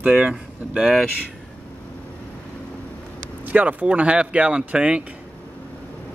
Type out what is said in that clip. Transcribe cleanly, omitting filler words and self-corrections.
There, the dash. It's got a 4.5 gallon tank.